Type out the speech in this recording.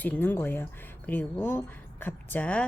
있는 거예요. 그리고 갑자.